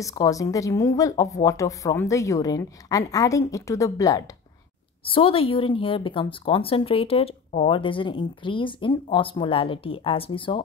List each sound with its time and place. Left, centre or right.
0.0 s a woman's voice: centre